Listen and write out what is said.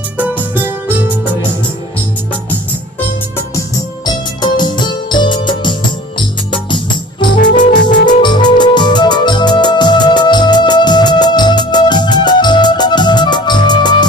(no speech)